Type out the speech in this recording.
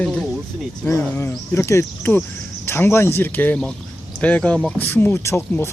올 수는 있지만 이렇게 또 장관이지. 이렇게 막 배가 막 20척 뭐.